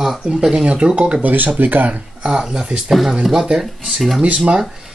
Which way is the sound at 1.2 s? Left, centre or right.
Right.